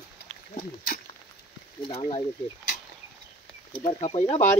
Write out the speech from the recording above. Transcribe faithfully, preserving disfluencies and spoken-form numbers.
धान लाएको खेत बर्खा पहिला भारी।